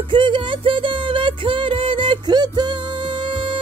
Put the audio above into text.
がただわからなくて。